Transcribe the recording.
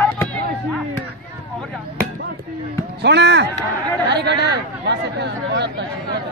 सोना।